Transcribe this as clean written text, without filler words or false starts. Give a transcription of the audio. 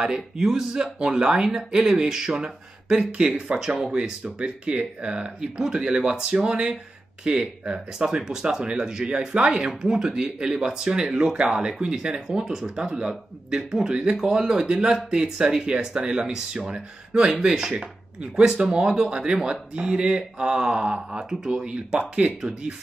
Use Online Elevation. Perché facciamo questo? Perché il punto di elevazione che è stato impostato nella DJI Fly è un punto di elevazione locale, quindi tiene conto soltanto del punto di decollo e dell'altezza richiesta nella missione. Noi invece in questo modo andremo a dire a tutto il pacchetto di